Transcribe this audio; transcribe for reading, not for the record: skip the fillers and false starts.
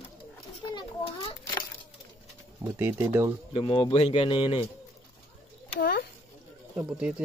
Ito nakuha. Butiti dong. Lumobo yung kanina eh. Ha? Butiti.